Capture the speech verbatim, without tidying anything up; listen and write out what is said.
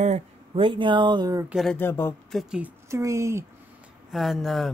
Right now they're getting about fifty-three, and uh,